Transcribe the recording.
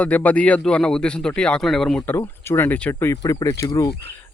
దెబ్బతీయద్దు అన్న ఉద్దేశంతో ఆకులను ఎవరు ముట్టరు. చూడండి, చెట్టు ఇప్పుడిప్పుడే చిగురు.